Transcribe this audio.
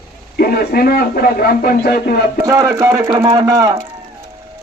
ಇಲ್ಲಿ ಶ್ರೀನಿವಾಸಪುರ ಗ್ರಾಮ ಪಂಚಾಯತಿ ಪ್ರಚಾರ ಕಾರ್ಯಕ್ರಮವನ್ನ.